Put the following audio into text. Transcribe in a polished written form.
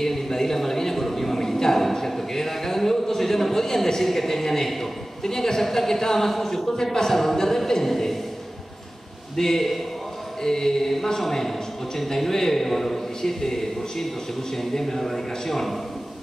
Quieren invadir la Malvinas con los mismos militares, ¿no es cierto? Que eran acá de nuevo, entonces ya no podían decir que tenían esto, tenían que aceptar que estaba más sucio. Entonces pasaron de repente de más o menos 89 o 97% según sea indemne la erradicación,